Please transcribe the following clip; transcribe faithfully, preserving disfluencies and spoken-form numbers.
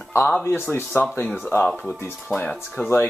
Obviously something is up with these plants, because like,